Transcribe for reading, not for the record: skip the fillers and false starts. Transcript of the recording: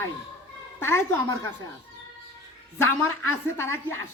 তারাই তো আমার কাছে আছে, যা আমার আছে তারা কি আসে?